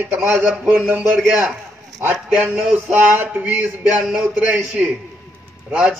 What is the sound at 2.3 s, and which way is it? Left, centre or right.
Speech, centre.